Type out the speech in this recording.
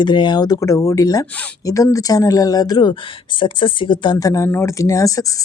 ಯಾವುದು ಕೂಡ ಓಡಿಲ್ಲ. ಇದೊಂದು ಚಾನಲಲ್ಲಾದರೂ ಸಕ್ಸಸ್ ಸಿಗುತ್ತಾ ಅಂತ ನಾನು ನೋಡ್ತೀನಿ. ಆ ಸಕ್ಸಸ್.